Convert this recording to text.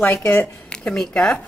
Like it, Kamika.